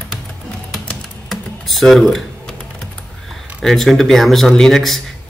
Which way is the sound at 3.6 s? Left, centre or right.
Centre.